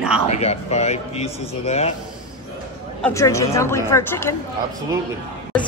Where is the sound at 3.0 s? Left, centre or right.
Centre.